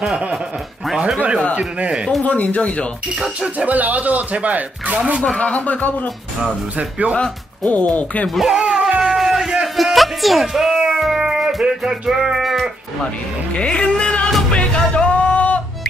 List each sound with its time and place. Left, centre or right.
0.1 s speech: centre
2.2 s speech: left
3.5 s speech: right
5.4 s speech: left
6.4 s speech: right
7.2 s speech: left
8.4 s music: centre
9.8 s a sound: centre
10.4 s speech: centre
10.9 s music: centre
13.6 s speech: left
14.5 s music: left